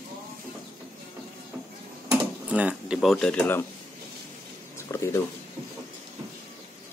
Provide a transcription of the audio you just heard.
Nah, dibaut dari dalam seperti itu.